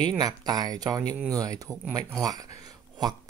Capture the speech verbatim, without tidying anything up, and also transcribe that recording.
Nạp tài cho những người thuộc mệnh Hỏa hoặc.